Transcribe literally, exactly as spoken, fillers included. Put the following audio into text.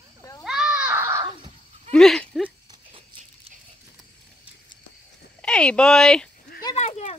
Hey, boy. Get back here.